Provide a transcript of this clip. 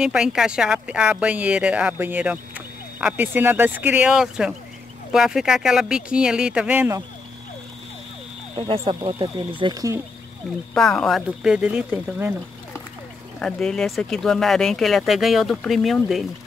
Pra encaixar a banheira, ó, a piscina das crianças. Pra ficar aquela biquinha ali, tá vendo? Vou pegar essa bota deles aqui, limpar, ó, a do Pedro ali tem, tá vendo? A dele é essa aqui do Homem-Aranha, que ele até ganhou do priminho dele.